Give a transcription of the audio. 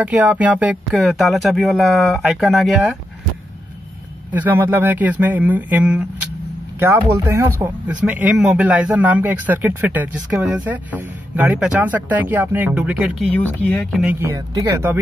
कि आप यहाँ पे एक ताला चाबी वाला आइकन आ गया है, इसका मतलब है कि इसमें क्या बोलते हैं उसको, इसमें इमोबिलाइजर नाम का एक सर्किट फिट है, जिसके वजह से गाड़ी पहचान सकता है कि आपने एक डुप्लीकेट की यूज की है कि नहीं की है, ठीक है। तो अभी